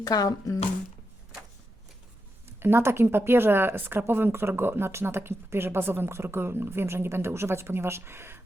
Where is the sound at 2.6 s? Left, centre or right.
Right.